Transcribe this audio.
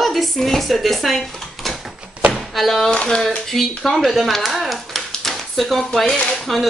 Dessiné ce dessin. Alors, puis, comble de malheur, ce qu'on croyait être un